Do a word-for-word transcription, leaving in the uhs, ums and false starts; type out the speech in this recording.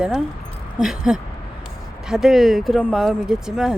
되나? 다들 그런 마음이겠지만.